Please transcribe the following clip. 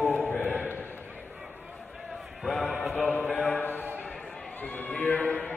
Brown adult males to the rear.